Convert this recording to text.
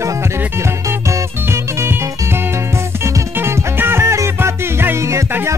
Bakarere kirage. Akara riboti ya igeta.